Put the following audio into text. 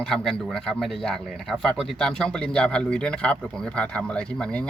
ทำกันดูนะครับ ไม่ได้ยากเลยนะครับ ฝากกดติดตามช่องปริญญาพาลุยด้วยนะครับเดี๋ยวผมจะพาทำอะไรที่มันง่ายๆ